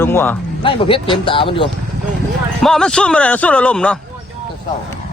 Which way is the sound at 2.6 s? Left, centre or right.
Centre.